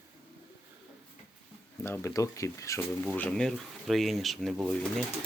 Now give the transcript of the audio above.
Дав би доків, щоб був вже мир в країні, щоб не було війни.